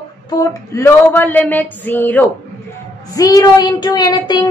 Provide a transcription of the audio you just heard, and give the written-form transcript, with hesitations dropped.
Put lower limit 0. 0 into anything.